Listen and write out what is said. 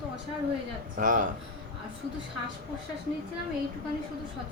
অসাড় হয়ে যাচ্ছে। হ্যাঁ। আর শুধু শ্বাস প্রশ্বাস নিচ্ছিলাম এইটুকানি শুধু।